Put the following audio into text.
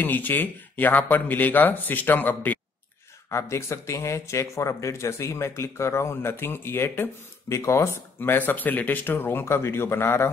नीचे यहाँ पर मिलेगा सिस्टम अपडेट। आप देख सकते हैं check for update, जैसे ही मैं क्लिक कर रहा हूँ nothing yet, because मैं सबसे लेटेस्ट रोम का वीडियो बना रहा हूँ।